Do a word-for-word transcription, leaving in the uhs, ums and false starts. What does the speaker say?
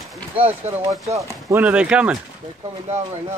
You guys gotta watch out. When are they coming? They're coming down right now.